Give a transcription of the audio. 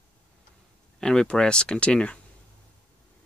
And we press continue.